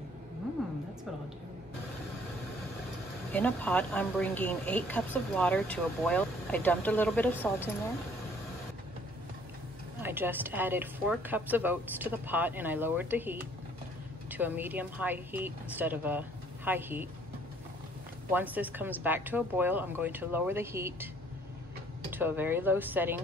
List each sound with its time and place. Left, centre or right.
3.3 s speech: centre
10.0 s speech: centre
18.3 s speech: centre
22.1 s speech: centre